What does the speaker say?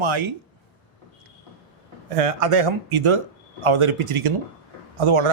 അദ്ദേഹം ഇത് അവതരിപ്പിച്ചിരിക്കുന്നു. അത് വളരെ